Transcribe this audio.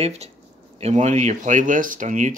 In one of your playlists on YouTube.